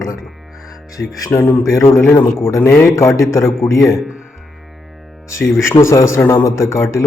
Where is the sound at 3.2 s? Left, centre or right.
Left.